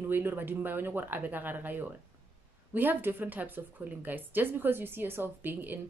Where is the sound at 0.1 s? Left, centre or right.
Right.